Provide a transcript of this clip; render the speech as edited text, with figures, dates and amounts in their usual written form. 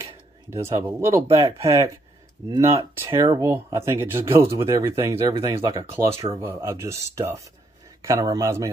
He does have a little backpack. Not terrible. I think it just goes with everything. Everything's like a cluster of just stuff. Kind of reminds me